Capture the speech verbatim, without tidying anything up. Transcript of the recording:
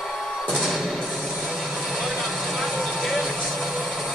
Collateral damage.